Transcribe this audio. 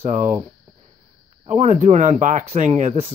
So I want to do an unboxing. This